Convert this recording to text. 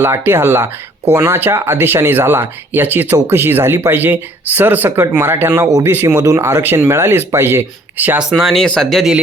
लाठी हल्ला कोणाच्या आदेशाने झाला याची चौकशी झाली पाहिजे. सरसकट मराठ्यांना ओबीसीमधून आरक्षण मिळालेच पाहिजे. शासनाने सध्या दिलेल्या.